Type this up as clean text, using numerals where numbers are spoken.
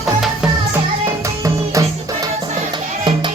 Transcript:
Bharosa guarantee.